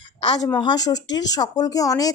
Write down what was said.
আজ মহাষষ্ঠীর সকলকে অনেক।